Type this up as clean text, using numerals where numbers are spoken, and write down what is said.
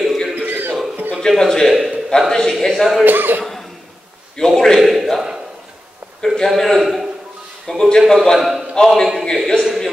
의견을 거쳐서 헌법재판소에 반드시 해산을 요구를 해야 됩니다. 그렇게 하면은 헌법재판관 9명 중에 6명.